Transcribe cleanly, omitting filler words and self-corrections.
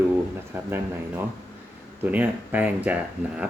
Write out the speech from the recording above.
ดูนะครับด้านในเนาะ ตัวเนี้ยแป้งจะหนา